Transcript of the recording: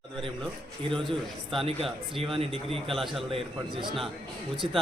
ఆధ్వర్యంలో ఈరోజు స్థానిక శ్రీవాణి డిగ్రీ కళాశాలలో ఏర్పాటు చేసిన ఉచిత